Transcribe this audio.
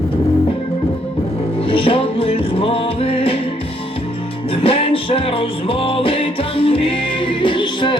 Жодної змови, не менше розмови, там більше.